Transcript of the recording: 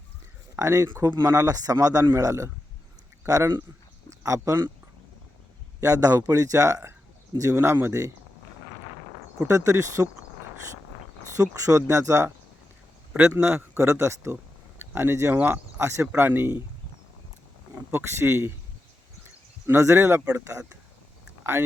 आणि खूप मनाला समाधान मिळालं, कारण आपण या धावपळीच्या जीवनामध्ये कुठंतरी सुख शोधण्याचा प्रयत्न करत असतो आणि जेव्हा असे प्राणी, पक्षी नजरेला पडतात. आणि.